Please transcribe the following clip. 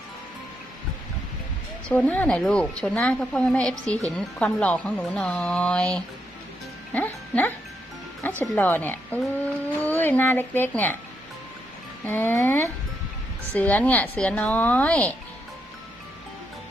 โชว์หน้าหน่อยลูก โชว์หน้าให้พ่อพ่อแม่แม่ FC เห็นความหล่อของหนูหน่อย นะนะ นะสุดหล่อเนี่ยเอ้ยหน้าเล็กๆเนี่ย เอ๊ะ เสือเนี่ย เสือน้อย